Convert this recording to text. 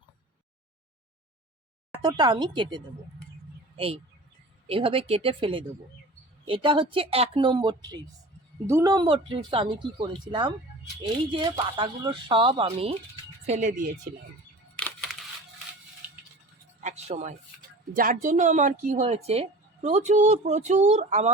এতটা আমি কেটে দেব, এইভাবে কেটে ফেলে দেবো। এটা হচ্ছে 1 নম্বর ট্রিপস। 2 নম্বর ট্রিপস আমি কি করেছিলাম, এই যে পাতাগুলো সব আমি ফেলে দিয়েছিলাম এক সময়, যার জন্য আমার কি হয়েছে, প্রচুর প্রচুর আমার।